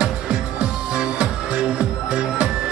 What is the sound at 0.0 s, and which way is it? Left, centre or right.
Music, centre.